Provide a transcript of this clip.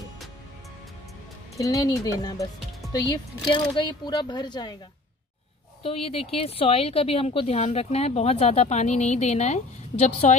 खिलने नहीं देना बस। तो ये क्या होगा, ये पूरा भर जाएगा। तो ये देखिए, सॉइल का भी हमको ध्यान रखना है, बहुत ज़्यादा पानी नहीं देना है। जब सॉइल